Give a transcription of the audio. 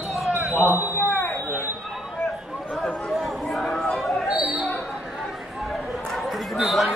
Can you give me one?